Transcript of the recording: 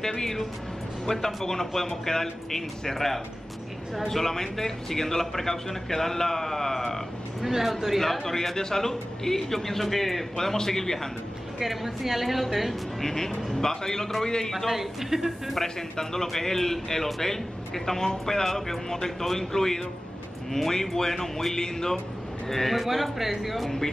Este virus, pues tampoco nos podemos quedar encerrados. Solamente siguiendo las precauciones que dan las autoridades de salud, y yo pienso que podemos seguir viajando. Queremos enseñarles el hotel. Va a salir otro videito presentando lo que es el hotel que estamos hospedados, que es un hotel todo incluido, muy bueno, muy lindo. Muy buenos precios. Con